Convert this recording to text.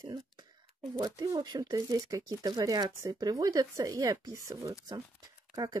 Вот, и, в общем-то, здесь какие-то вариации приводятся и описываются, как